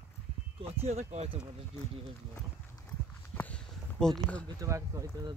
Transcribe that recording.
कथी त कहै छ भने ड्यूटी। बहुत। बेटवा के कहै।